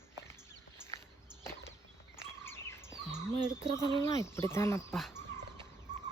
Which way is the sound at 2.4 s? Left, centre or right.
Centre.